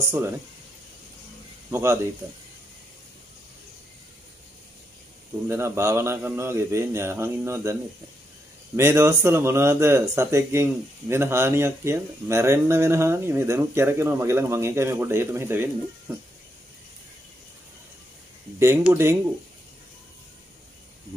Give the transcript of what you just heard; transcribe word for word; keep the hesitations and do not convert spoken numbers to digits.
දවස්වලනේ. මොකද හිතන්නේ? තුන් දෙනා භාවනා කරනවා වගේ පේන්නේ, අහන් ඉන්නවද දන්නේ නැහැ. මේ දවස්වල මොනවද සතෙක්ගෙන් වෙන හානියක් කියන්නේ? මැරෙන්න වෙන හානිය. මේ දැනුත් කැරකෙනවා මගේ ළඟ. මං ඒකයි මේ පොඩ්ඩ එහෙට මෙහෙට වෙන්නේ. Dengue dengue.